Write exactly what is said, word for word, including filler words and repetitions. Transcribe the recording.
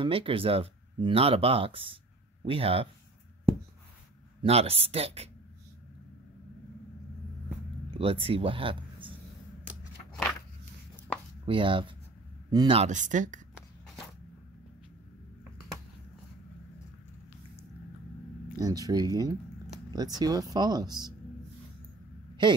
The makers of Not a Box, we have Not a Stick. Let's see what happens. We have Not a Stick. Intriguing. Let's see what follows. Hey.